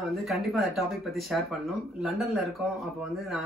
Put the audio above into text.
வந்து கண்டிப்பாக அந்த டாபிக் பற்றி ஷேர் பண்ணணும். லண்டனில் இருக்கோம். அப்போ வந்து நான்